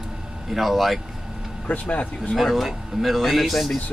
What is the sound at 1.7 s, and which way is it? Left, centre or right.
Speech, left.